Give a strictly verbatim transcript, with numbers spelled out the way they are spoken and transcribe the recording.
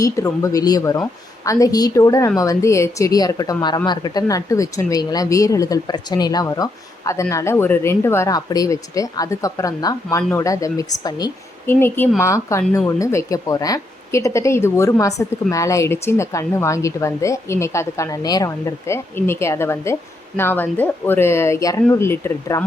Heat ரொம்ப வெளியே வரும். அந்த ஹீட்டோடு நம்ம வந்து செடியாக இருக்கட்டும் மரமாக இருக்கட்டும் நட்டு வச்சோன்னு வைங்களேன், வேரழுகல் பிரச்சனைலாம் வரும். அதனால் ஒரு ரெண்டு வாரம் அப்படியே வச்சுட்டு அதுக்கப்புறம் தான் மண்ணோட அதை மிக்ஸ் பண்ணி இன்றைக்கி மா கன்று ஒன்று வைக்க போகிறேன். கிட்டத்தட்ட இது ஒரு மாதத்துக்கு மேலே ஆயிடுச்சு இந்த கன்று வாங்கிட்டு வந்து. இன்றைக்கி அதுக்கான நேரம் வந்திருக்கு. இன்றைக்கி அதை வந்து நான் வந்து ஒரு இரநூறு லிட்டர் ட்ரம்.